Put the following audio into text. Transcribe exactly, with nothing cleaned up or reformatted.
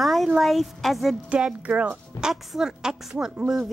My Life as a Dead Girl. Excellent, excellent movie.